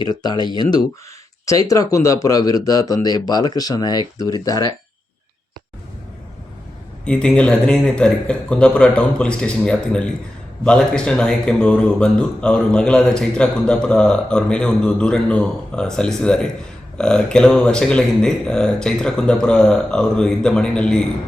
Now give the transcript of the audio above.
ಇರುತ್ತಾಳೆ ಎಂದು ಚೈತ್ರಾ ಕುಂದಾಪುರ ವಿರುದ್ಧ ತಂದೆ ಬಾಲಕೃಷ್ಣ ನಾಯಕ್ ದೂರಿದ್ದಾರೆ. ಈ ತಿಂಗಳ 15ನೇ ತಾರೀಕು Kundapura town police station ವ್ಯಾಪ್ತಿನಲ್ಲಿ Balakrishna Nayak ಎಂಬುವರು ಬಂದು ಅವರು ಮಗಳಾದ ಚೈತ್ರಾ ಕುಂದಾಪುರ ಅವರ ಮೇಲೆ ಒಂದು ದೂರನ್ನು ಸಲ್ಲಿಸಿದ್ದಾರೆ. ಕೆಲವು ವರ್ಷಗಳ ಹಿಂದೆ ಚೈತ್ರಾ ಕುಂದಾಪುರ ಅವರು ಇದ್ದ ಮನೆಯಲ್ಲಿ.